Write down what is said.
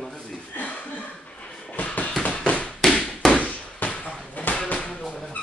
Capito?